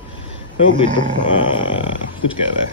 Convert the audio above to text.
हो गई तो कुछ कह रहा है।